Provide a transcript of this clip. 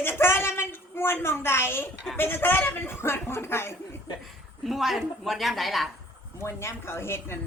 กระเทยแล้วมันม่วนหม่องใด เป็นกระเทยแล้วมันม่วนหม่องใด ม่วน ม่วนยามใดล่ะ ม่วนยามเขาเฮ็ดนั่น